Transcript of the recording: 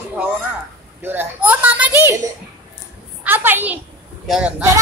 खाओ ना जो रहे। ओ मामा जी आप आइए। क्या करना?